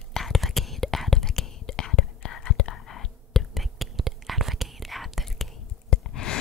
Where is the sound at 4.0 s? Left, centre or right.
Right.